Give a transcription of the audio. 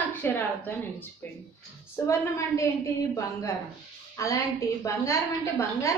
అక్షరాలతో నిలిచిపోయింది. సువర్ణం అంటే ఏంటి? బంగారం. అలాంటి బంగారం అంటే బంగారం.